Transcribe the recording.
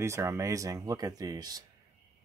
These are amazing. Look at these.